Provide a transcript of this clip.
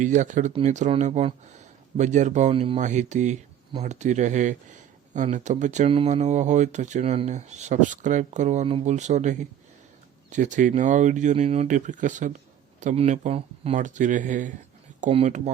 બીજા ખેડૂત મિત્રોને પણ બજાર ભાવની માહિતી મળતી રહે. અને તમે ચેનલમાં નવા હોય તો ચેનલને સબસ્ક્રાઈબ કરવાનું ભૂલશો નહીં, જેથી નવા વિડીયોની નોટિફિકેશન તમને પણ મળતી રહે. અને કોમેન્ટમાં.